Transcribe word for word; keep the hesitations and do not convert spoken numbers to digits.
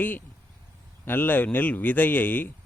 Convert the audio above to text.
நல்ல நெல் விதையை.